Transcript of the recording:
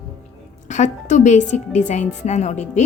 10 basic ಡಿಸೈನ್ಸ್ನ ನೋಡಿದ್ವಿ.